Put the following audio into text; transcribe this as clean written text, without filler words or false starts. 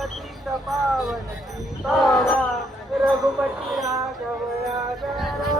पतित पावन सीताराम, रघुपति राघव राजा.